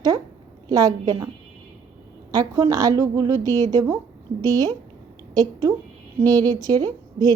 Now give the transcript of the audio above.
লাগবে না। এখন আলুগুলো দিয়ে দেব, দিয়ে একটু নেড়ে চেড়ে ভেজে।